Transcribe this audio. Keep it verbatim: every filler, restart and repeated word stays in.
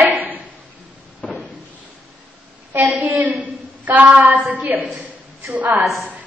And in God's gift to us.